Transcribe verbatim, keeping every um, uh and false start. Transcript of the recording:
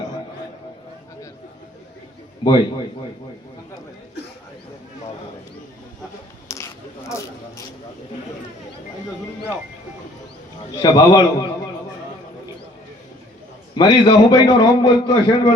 બોલ. સભાવાળું, મારી જહુભાઈ નો રોમ બોલતો હશે.